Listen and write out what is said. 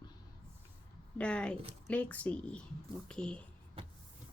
ได้เลข4โอเค